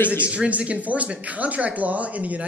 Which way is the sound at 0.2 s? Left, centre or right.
Right.